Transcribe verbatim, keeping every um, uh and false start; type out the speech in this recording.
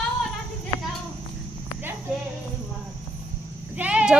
જય.